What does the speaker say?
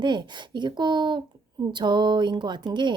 이게 꼭 저인 것 같은 게.